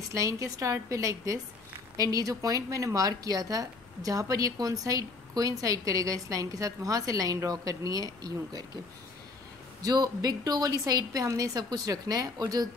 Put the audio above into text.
इस लाइन के स्टार्ट पे like this. And ये जो पॉइंट मैंने मार्क किया था जहाँ पर ये कोइंसाइड करेगा इस लाइन के साथ, वहाँ से लाइन ड्रॉ करनी है यूँ करके। जो बिग टो वाली साइड पे हमने सब कुछ रखना है और जो